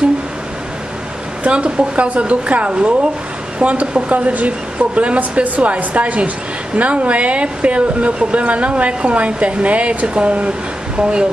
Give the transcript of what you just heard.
Tanto por causa do calor quanto por causa de problemas pessoais, tá, gente? Não é pelo meu problema, não é com a internet, com o